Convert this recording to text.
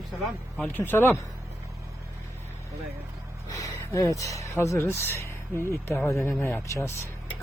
Selam. Aleykümselam. Evet, hazırız. İlk defa deneme yapacağız.